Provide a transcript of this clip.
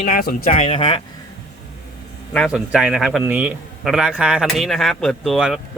น่าสนใจนะฮะ น่าสนใจนะครับคันนี้ ราคาคันนี้นะฮะเปิดตัว